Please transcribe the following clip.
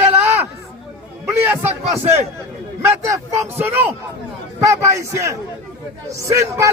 La, bliye sa k pase. Mete fanm sou nou, pèp ayisyen. Si n pa.